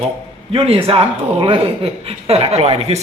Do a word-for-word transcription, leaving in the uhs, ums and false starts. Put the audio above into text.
หก อยู่นี่สามตัวเลย หลักลอยนี่คือ